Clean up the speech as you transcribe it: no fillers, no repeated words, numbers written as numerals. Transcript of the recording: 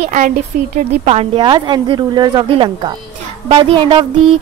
And defeated the Pandyas and the rulers of the Lanka. By the end of the